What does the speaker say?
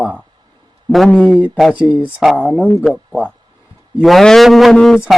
몸이 다시 사는 것과 영원히.